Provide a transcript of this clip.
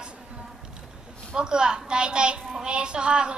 僕はだいたいオフェンスハーフ。